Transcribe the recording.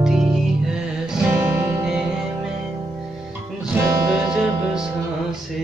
है सीने में जब जब सांसें।